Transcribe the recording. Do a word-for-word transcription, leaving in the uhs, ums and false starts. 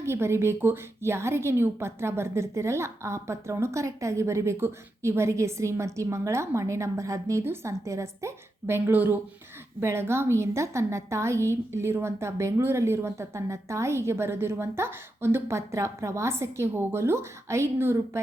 ಬರಿಬೇಕು. ಯಾರಿಗೆ ನೀವು ಪತ್ರ ಬರೆದಿರ್ತೀರಲ್ಲ, ಆ ಪತ್ರವನ್ನು ಕರೆಕ್ಟಾಗಿ ಬರಿಬೇಕು. ಇವರಿಗೆ ಶ್ರೀಮತಿ ಮಂಗಳ, ಮನೆ ನಂಬರ್ ಹದಿನೈದು, ಸಂತೆ ರಸ್ತೆ, ಬೆಂಗಳೂರು. ಬೆಳಗಾವಿಯಿಂದ ತನ್ನ ತಾಯಿ ಇಲ್ಲಿರುವಂಥ, ಬೆಂಗಳೂರಲ್ಲಿರುವಂಥ ತನ್ನ ತಾಯಿಗೆ ಬರೆದಿರುವಂಥ ಒಂದು ಪತ್ರ. ಪ್ರವಾಸಕ್ಕೆ ಹೋಗಲು ಐದುನೂರು ರೂಪಾಯಿ.